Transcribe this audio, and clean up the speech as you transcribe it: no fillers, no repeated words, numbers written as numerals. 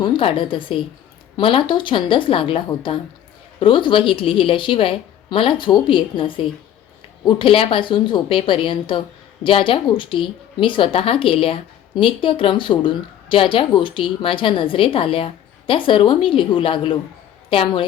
काढत असे. मला तो छंदच लागला होता. रोज वहीत लिहिल्याशिवाय मला झोप येत नसे. उठल्यापासून झोपेपर्यंत ज्या ज्या गोष्टी मी स्वतः केल्या, नित्यक्रम सोडून ज्या ज्या गोष्टी माझ्या नजरेत आल्या, त्या सर्व मी लिहू लागलो. त्यामुळे.